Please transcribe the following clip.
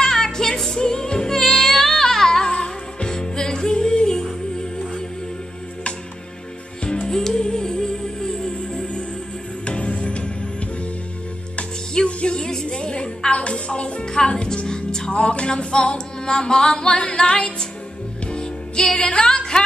I can see, I believe. A few years later, I was off college, talking on the phone with my mom one night, getting all